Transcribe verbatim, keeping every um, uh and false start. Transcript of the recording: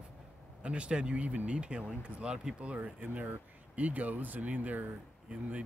Understand you even need healing, 'cause a lot of people are in their egos and in their in they